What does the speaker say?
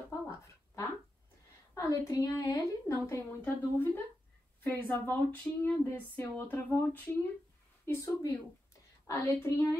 Palavra, tá? A letrinha L, não tem muita dúvida, fez a voltinha, desceu outra voltinha e subiu. A letrinha